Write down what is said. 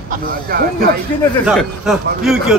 ほんま危険なやつ。さあ、勇気を。